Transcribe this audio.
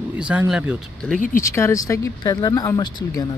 Zanglab yotibdi. Lekin ichkarisidagi paytlarni almashtirilgan.